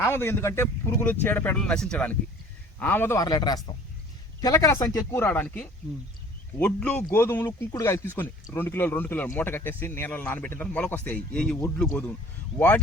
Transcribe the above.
ఆముదం ఎందుకంటే పురుగులు చీడపీడలు నశించడానికి ఆముదం అర లీటర్ వేస్తాం. పిలకల సంఖ్య ఎక్కువ రావడానికి వడ్లు, గోధుమలు, కుంకుడుగాయలు తీసుకొని 2 కిలోలు 2 కిలోలు మూట కట్టేసి నీళ్ళలో నానబెట్టిన తర్వాత మొలకొస్తాయి. ఈ వడ్లు గోధుమలు వాటి.